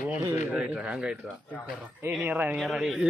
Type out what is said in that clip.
இதாயிட்டுறா, hang ஆயிட்டுறா. ஏய் நீ ஏறா, நீ ஏறா டேய்.